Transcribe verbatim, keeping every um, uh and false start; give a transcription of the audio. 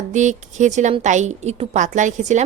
দিয়ে খেয়েছিলাম, তাই একটু পাতলা রেখেছিলাম।